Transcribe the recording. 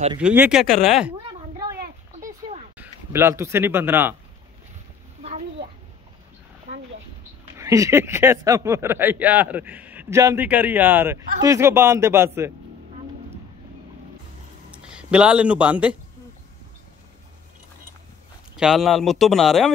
ये क्या कर रहा है बिलाल? तुझसे नहीं बंधना। ये कैसा मोरा यार, जांदी कर यार, तू इसको बांध दे बस। बिलाल इन्नू बांध दे, ख्याल नाल मुत्तो बना रहा।